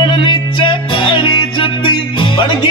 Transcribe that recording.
नीचे पैरी जुत्ती बन।